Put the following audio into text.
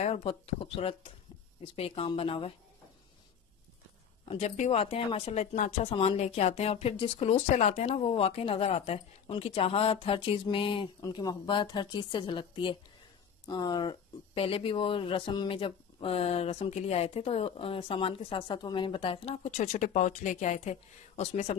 और बहुत खूबसूरत इस पे काम बना हुआ है। जब भी वो आते हैं माशाल्लाह इतना अच्छा सामान लेके आते हैं और फिर जिस खुलूस से लाते हैं ना वो वाकई नज़र आता है। उनकी चाहत हर चीज़ में, उनकी मोहब्बत हर चीज़ से झलकती है। और पहले भी वो रस्म में जब रस्म के लिए आए थे तो सामान के साथ साथ वो मैंने बताया था ना आपको, छोटे छोटे पाउच लेके आए थे, उसमें सब।